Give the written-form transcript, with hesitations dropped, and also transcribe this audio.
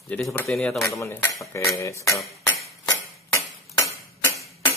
Jadi seperti ini ya teman-teman ya, pakai scrub.